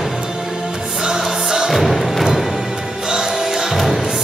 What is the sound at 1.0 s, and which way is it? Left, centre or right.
Music, centre.